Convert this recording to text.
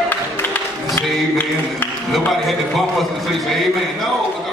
Say amen. Nobody had to bump us and say amen. No.